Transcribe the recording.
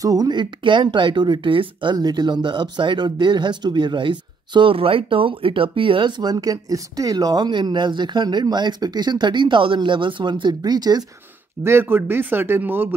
Soon it can try to retrace a little on the upside, or there has to be a rise. So right now it appears one can stay long in Nasdaq 100. My expectation 13,000 levels. Once it breaches, there could be certain more.